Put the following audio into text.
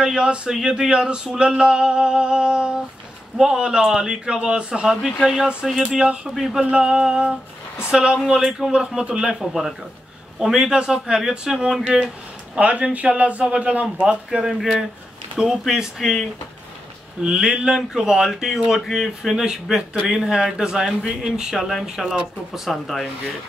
या सय्यदी या रसूल अल्लाह व अला आलिका व सहाबिका या सय्यदी या हबीब अल्लाह। अस्सलामु अलैकुम वरहमतुल्लाहि वबरकातुहू। उम्मीद है सब खैरियत से होंगे। आज इंशाअल्लाह अज़्ज़ा वजल हम बात करेंगे टू पीस की। लीलन क्वालिटी होगी, फिनिश बेहतरीन है, डिज़ाइन भी इंशाअल्लाह आपको पसंद आएंगे।